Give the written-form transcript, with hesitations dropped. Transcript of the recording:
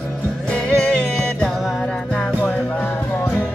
Dabara na goiba.